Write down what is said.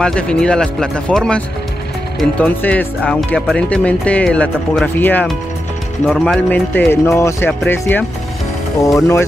Más definidas las plataformas. Entonces, aunque aparentemente la topografía normalmente no se aprecia o no es